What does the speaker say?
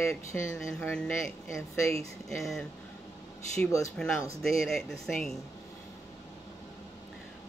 Chin in her neck and face, and she was pronounced dead at the scene.